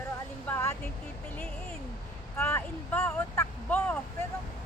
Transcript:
Pero alin ba ating pipiliin? Kain ba o takbo? Pero